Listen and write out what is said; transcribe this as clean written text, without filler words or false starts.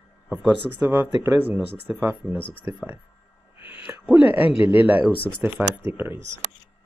I've got 65 degrees, ngino 65, ngino 65. Kule angle lela ewu 65 degrees.